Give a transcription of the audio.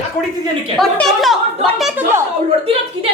ಹೊಡಿತಿದ್ಯಾ ಏನಕ್ಕೆ? ಬಟ್ಟೆ ಎತ್ಲು, ಬಟ್ಟೆ ಎತ್ತದ್ಲು. ಅವ್ಳು ಹೊಡ್ದಿರೋದ್ಕಿದೆ.